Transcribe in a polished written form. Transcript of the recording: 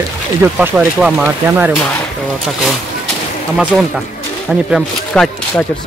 Идет, пошла реклама океанариума, как его, Амазонка. Они прям катер.